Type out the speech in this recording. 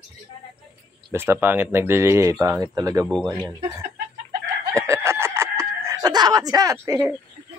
Basta pangit naglilihi, pangit talaga bunga niyan. Natawa si ate.